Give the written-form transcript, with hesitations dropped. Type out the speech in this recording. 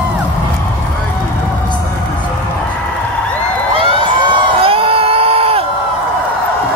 Thank you guys. Thank you so much.